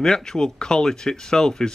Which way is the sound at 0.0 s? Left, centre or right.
Left.